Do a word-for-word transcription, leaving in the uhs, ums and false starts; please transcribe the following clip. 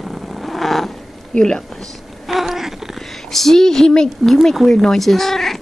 You love us. See, he make you make weird noises.